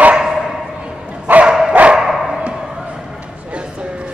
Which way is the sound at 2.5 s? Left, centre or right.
Centre.